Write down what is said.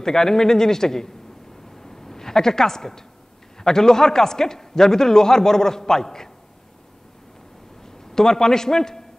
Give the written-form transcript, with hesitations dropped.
থেকে। Iron maiden জিনিসটা কি? একটা কাস্কেট, একটা লোহার কাস্কেট যার ভিতরে লোহার বড় বড় স্পাইক। তোমার পানিশমেন্ট।